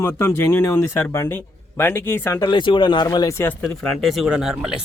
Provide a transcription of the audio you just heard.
మొత్తం జెన్యునే ఉంది సార్ బండి. బండికి సెంట్రల్ ఏసీ కూడా నార్మల్ ఏసీ వస్తుంది, ఫ్రంట్ ఏసీ కూడా నార్మల్ ఏసీ.